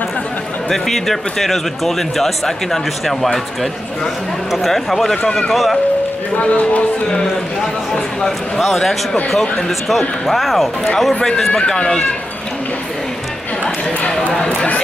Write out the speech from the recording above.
They feed their potatoes with golden dust. I can understand why it's good. Okay, how about the Coca-Cola? Wow, they actually put Coke in this Coke. Wow. I would rate this McDonald's.